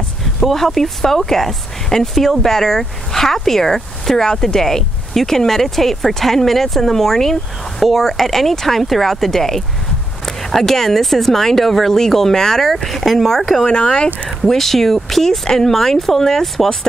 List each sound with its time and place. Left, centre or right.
0.5 s speech: centre
4.3 s speech: left
4.6 s speech: centre
8.1 s speech: centre
12.7 s speech: centre
13.7 s speech: left
14.4 s speech: centre